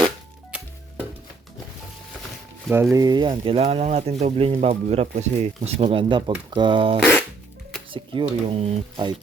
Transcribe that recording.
Bali, yan. Kailangan lang natin doblehin yung bubble wrap kasi mas maganda pagka secure yung item.